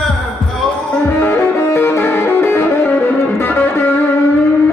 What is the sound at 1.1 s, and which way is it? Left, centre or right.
Music, left.